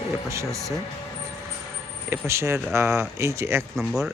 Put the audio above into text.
এপাশে আছে, এপাশের এই যে ১ নম্বর।